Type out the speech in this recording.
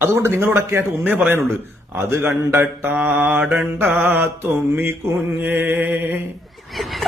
അതുകൊണ്ട് നിങ്ങളോടൊക്കെ ആയിട്ട് ഒന്നേ പറയാനുള്ളൂ, അത് കണ്ടട്ടാടണ്ട തൊമ്മി കുഞ്ഞേ.